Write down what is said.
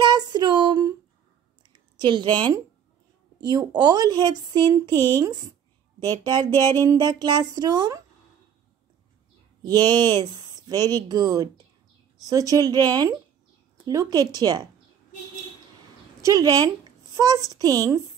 Classroom. Children, you all have seen things that are there in the classroom? Yes, very good. So children, look at here. Children, first things